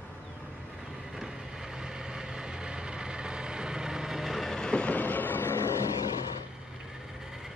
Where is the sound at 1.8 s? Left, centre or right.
Centre.